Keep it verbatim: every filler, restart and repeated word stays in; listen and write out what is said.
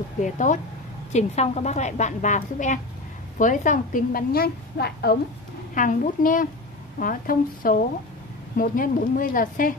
Cực kỳ tốt. Chỉnh xong các bác lại vặn vào giúp em. Với dòng kính bắn nhanh loại ống hàng bút neo, đó, thông số một nhân bốn mươi R C.